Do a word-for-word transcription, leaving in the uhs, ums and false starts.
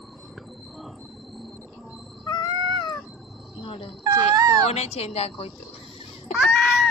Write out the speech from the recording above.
ನೋಡು, ಚೇ ಟೋನೇ ಚೇಂಜ್ ಆಗೋಯ್ತು.